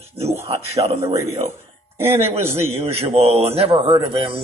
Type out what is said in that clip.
New hot shot on the radio. And it was the usual, never heard of him.